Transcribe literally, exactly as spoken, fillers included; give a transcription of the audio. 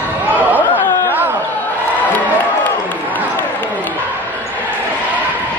Oh my God!